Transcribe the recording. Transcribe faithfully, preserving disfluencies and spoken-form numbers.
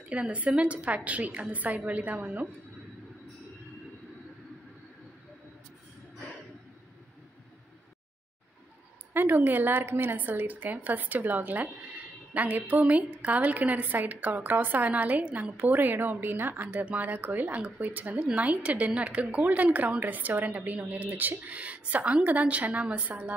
இது அந்த cement factory அந்த சைடு வழி தான் வந்தோம். அண்ட் உங்கள் எல்லாருக்குமே நான் சொல்லியிருக்கேன் ஃபஸ்ட்டு விலாகில், நாங்கள் எப்போவுமே காவல் கிணறு சைடு க்ராஸ் ஆனாலே நாங்கள் போகிற இடம் அப்படின்னா அந்த மாதா கோயில். அங்கே போயிட்டு வந்து நைட்டு டின்னருக்கு golden crown restaurant அப்படின்னு ஒன்று இருந்துச்சு. ஸோ அங்கே தான் சன்னா மசாலா.